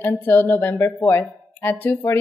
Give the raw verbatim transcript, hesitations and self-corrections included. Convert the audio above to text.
Until November fourth at two forty.